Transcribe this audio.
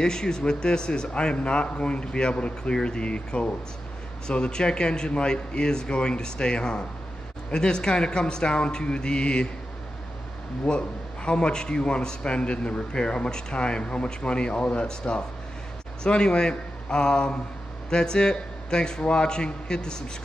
Issues with this is I am not going to be able to clear the codes. So the check engine light is going to stay on. And this kind of comes down to the how much do you want to spend in the repair, how much time, how much money, all that stuff. So anyway, that's it. Thanks for watching. Hit the subscribe.